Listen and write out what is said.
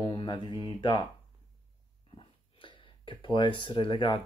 Una divinità che può essere legata.